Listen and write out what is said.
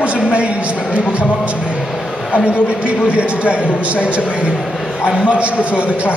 Was amazed when people come up to me. I mean, there'll be people here today who will say to me, I much prefer the